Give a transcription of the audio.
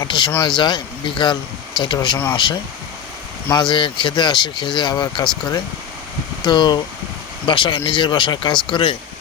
8টার সময় যায়, বিকাল 4টার সময় আসে, মাঝে খেতে আসে, খেয়ে আবার কাজ করে। তো বাসায়, নিজের বাসায় কাজ করে।